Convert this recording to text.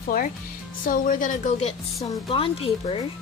So we're gonna go get some bond paper.